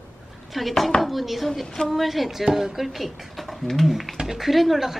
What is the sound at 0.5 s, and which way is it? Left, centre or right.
Speech, centre.